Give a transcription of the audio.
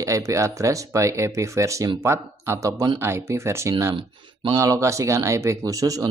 IP address baik IP versi 4 ataupun IP versi 6. Mengalokasikan IP khusus.